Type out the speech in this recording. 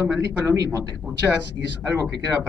El disco es lo mismo, te escuchás y es algo que queda.